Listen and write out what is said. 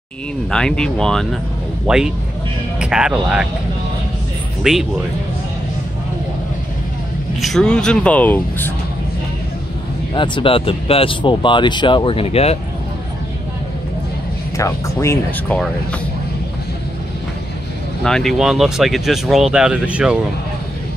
91 white Cadillac Fleetwood. Trues and Vogues. That's about the best full body shot we're gonna get. Look how clean this car is. 91 looks like it just rolled out of the showroom.